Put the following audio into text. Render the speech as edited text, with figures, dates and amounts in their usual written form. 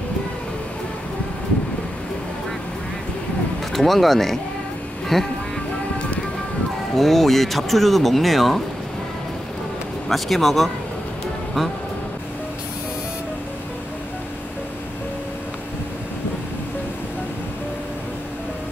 도망가네. 오, 얘 잡초줘도 먹네요. 맛있게 먹어. 어?